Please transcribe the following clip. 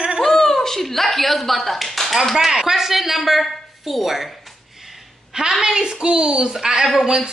Woo, she lucky I was about that. All right. Question number 4. How many schools I ever went